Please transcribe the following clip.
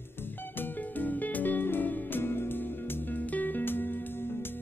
(no speech)